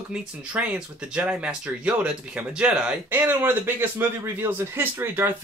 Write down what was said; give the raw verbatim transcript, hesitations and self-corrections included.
Meets and trains with the Jedi Master Yoda to become a Jedi. And in one of the biggest movie reveals in history, Darth